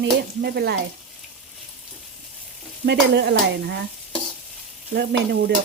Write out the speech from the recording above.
นี้ไม่เป็นไร ไม่ได้เลอะอะไรนะคะ เลอะเมนูเดียว